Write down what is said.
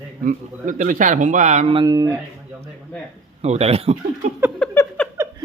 แต่รสชาติผมว่ามัน โอ้แต่แล้ว